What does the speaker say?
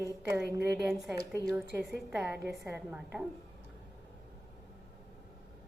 8 ingredients అయితే use చేసి తయారు చేస్తారనమాట.